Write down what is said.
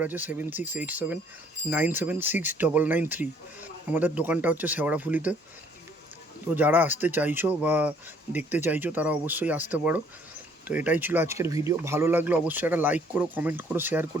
আছে 7687976993। আমাদের দোকানটা হচ্ছে শেওড়াফুলিতে। তো যারা আসতে চাইছো বা দেখতে চাইছো তারা অবশ্যই আসতে পারো। তো এটাই ছিল আজকের ভিডিও। ভালো লাগলে অবশ্যই একটা লাইক করো, কমেন্ট করো, শেয়ার করো।